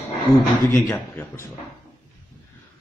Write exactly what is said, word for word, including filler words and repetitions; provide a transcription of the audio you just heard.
U bu degan gap gapirishyapti.